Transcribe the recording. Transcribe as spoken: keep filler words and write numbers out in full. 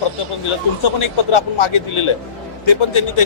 पत्र पण दिलं. तुमचं पण एक पत्र आपण मागे दिलेलं आहे, ते पण त्यांनी.